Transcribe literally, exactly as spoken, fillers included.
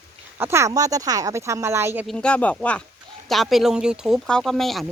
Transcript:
เขาถามว่าจะถ่ายเอาไปทำอะไรยายพินก็บอกว่าจะเอาไปลง YouTube เขาก็ไม่อนุ